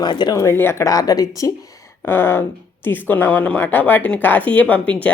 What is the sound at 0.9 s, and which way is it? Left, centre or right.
Speech, left.